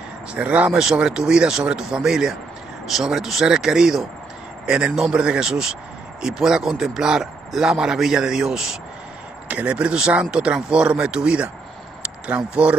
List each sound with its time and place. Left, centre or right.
0.3 s speech: right
9.5 s speech: right